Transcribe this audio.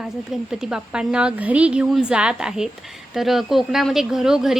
वाजत गणपती बाप्पांना घरी घेऊन जात आहेत. तर कोकणामध्ये घरोघरी.